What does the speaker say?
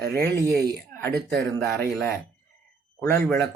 ரேலியை அடுத்த இருந்த அறையில் குழல் விளக்கு.